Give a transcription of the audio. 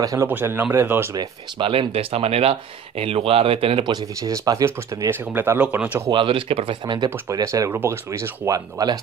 Por ejemplo, pues el nombre dos veces, ¿vale? De esta manera, en lugar de tener pues 16 espacios, pues tendríais que completarlo con 8 jugadores que perfectamente pues podría ser el grupo que estuvieseis jugando, ¿vale?